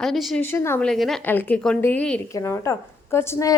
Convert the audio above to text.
അതിനുശേഷം നമ്മളിങ്ങനെ ഇളക്കിക്കൊണ്ടേയിരിക്കണം കേട്ടോ. കുറച്ച് നേരം.